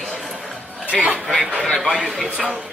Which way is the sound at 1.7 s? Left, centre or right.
Centre.